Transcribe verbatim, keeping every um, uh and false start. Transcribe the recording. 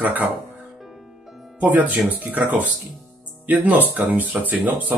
Krakau. Powiat ziemski krakowski. Jednostka administracyjno.